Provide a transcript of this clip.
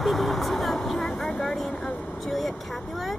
Speaking to the parent or guardian of Juliet Capulet.